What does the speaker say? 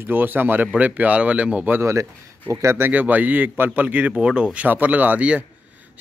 दोस्त हैं हमारे बड़े प्यार वाले, मोहब्बत वाले, वो कहते हैं कि भाई एक पल पल की रिपोर्ट हो, शापर लगा दी है।